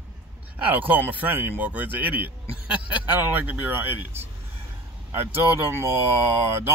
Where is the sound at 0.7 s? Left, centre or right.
Right.